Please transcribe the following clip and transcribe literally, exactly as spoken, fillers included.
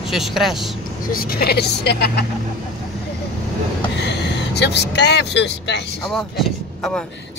Subscribe. Subscribe. Subscribe, subscribe. Apa? Apa?